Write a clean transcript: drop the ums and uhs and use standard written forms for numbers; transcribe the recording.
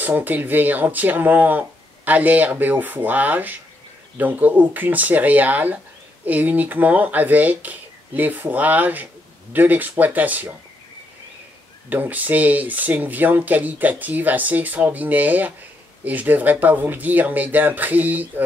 Sont élevés entièrement à l'herbe et au fourrage, donc aucune céréale, et uniquement avec les fourrages de l'exploitation. Donc c'est une viande qualitative assez extraordinaire, et je ne devrais pas vous le dire, mais d'un prix